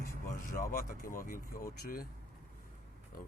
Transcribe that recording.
Chyba żaba, takie ma wielkie oczy. Tam.